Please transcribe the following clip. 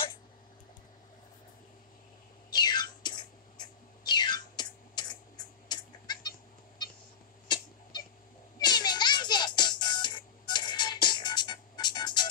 Name is Isaac.